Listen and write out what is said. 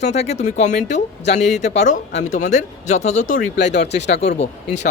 থাকে তুমি কমেন্টেও জানিয়ে দিতে পারো, আমি তোমাদের যথাযথ রিপ্লাই দেওয়ার চেষ্টা করব ইনশাআল্লাহ।